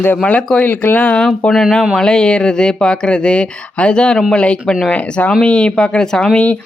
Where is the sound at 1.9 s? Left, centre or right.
Centre.